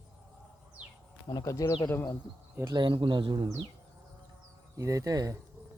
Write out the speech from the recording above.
మన ఖర్జూర తోట ఎట్లా ఎన్నుకున్నా చూడండి. ఇదైతే.